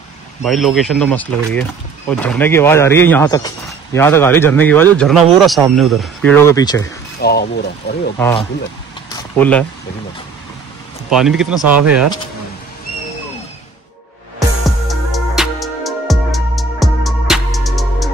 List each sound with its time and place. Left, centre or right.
0.4 s speech: centre
7.2 s speech: left
8.2 s speech: centre
9.1 s vehicle: centre
11.1 s speech: centre
14.9 s music: centre